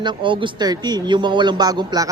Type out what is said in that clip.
Ng August 30, yung mga walang bagong plaka.